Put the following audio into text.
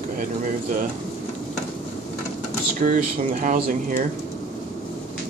Go ahead and remove the screws from the housing here.